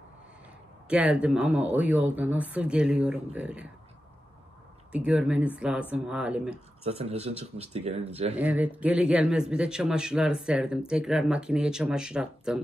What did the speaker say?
Geldim ama o yolda nasıl geliyorum böyle. Bir görmeniz lazım halimi. Zaten hışın çıkmıştı gelince. Evet, geli gelmez bir de çamaşırları serdim. Tekrar makineye çamaşır attım.